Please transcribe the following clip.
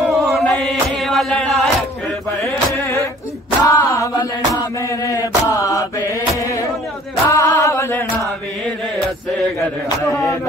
نہیں ولݨا اکبر، نہ ولݨا میرے بابے، نہ ولݨا ویر اصغر ہے۔